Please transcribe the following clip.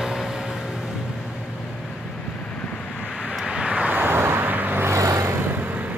(no speech)